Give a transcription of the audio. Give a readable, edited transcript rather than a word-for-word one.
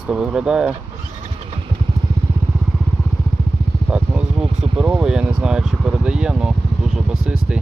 Виглядає. Так, ну звук суперовий, я не знаю, чи передає, але дуже басистий.